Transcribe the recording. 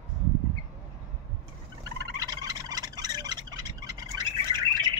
(no speech)